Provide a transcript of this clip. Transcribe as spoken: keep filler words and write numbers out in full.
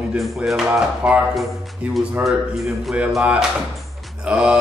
He didn't play a lot. Parker, he was hurt. He didn't play a lot. Uh,